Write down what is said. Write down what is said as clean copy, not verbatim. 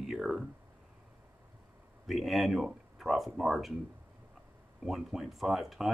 Year. The annual profit margin 1.5 times.